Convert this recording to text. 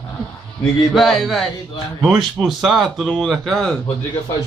Ninguém dorme. Vai, vai. Vão expulsar todo mundo da casa? Rodrigo faz.